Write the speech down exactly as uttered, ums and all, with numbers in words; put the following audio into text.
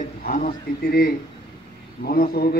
ଧ୍ୟାନ ସ୍ଥିତିରେ ମନ ସବୁବେଳେ।